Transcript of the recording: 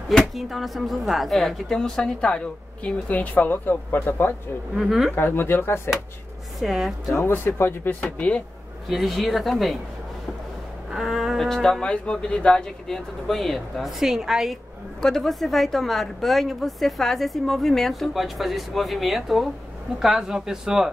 E aqui então nós temos o vaso. É, aqui temos o sanitário químico que a gente falou, que é o porta-pote, modelo cassete. Certo. Então você pode perceber que ele gira também. Para te dar mais mobilidade aqui dentro do banheiro, tá? Sim, aí quando você vai tomar banho, você faz esse movimento. Você pode fazer esse movimento ou, no caso, uma pessoa